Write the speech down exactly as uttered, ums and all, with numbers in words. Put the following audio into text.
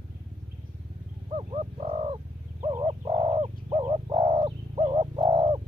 (no speech)